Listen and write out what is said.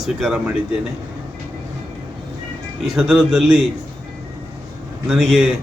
ಸ್ವೀಕಾರ ಮಾಡಿದ್ದೇನೆ. ಈ ಸಂದರ್ಭದಲ್ಲಿ ನನಗೆ.